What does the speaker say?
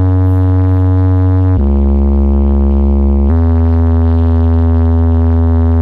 (no speech)